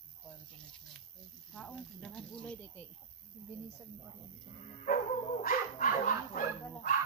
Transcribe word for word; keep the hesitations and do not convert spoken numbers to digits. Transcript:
Kaon daghang gulay day kay Binisag mo rin.